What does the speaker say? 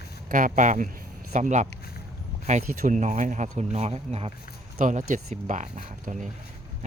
กล้าปาล์มสำหรับ ใครที่ทุนน้อยนะครับ ทุนน้อยนะครับต้นละ70 บาทนะครับตัวนี้